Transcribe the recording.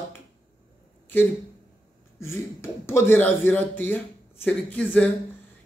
Que ele poderá vir a ter, se ele quiser.